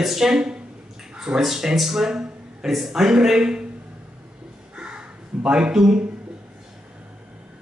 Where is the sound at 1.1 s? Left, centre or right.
Right.